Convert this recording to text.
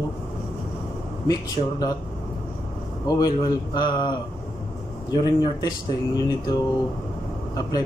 Make sure that oil will, during your testing, you need to apply.